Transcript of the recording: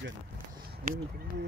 Ayun.